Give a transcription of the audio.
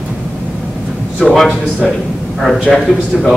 So on to the study. Our objective was to develop